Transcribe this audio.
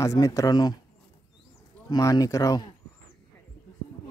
आज मित्रांनो माणिकराव.